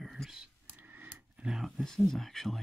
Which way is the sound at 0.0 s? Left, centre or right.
Centre.